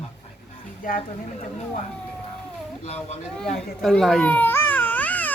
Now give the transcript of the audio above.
ฉีดยาตัวนี้มันจะง่วง ยายจะ อะไร